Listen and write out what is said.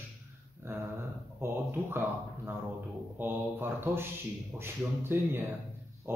O ducha narodu, o wartości, o świątynię, o